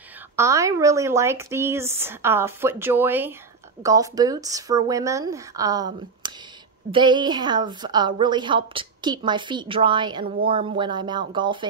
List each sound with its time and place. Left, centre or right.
0.4 s a woman's voice: centre